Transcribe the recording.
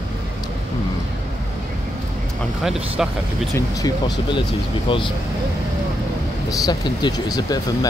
I'm kind of stuck actually between two possibilities because the second digit is a bit of a mess.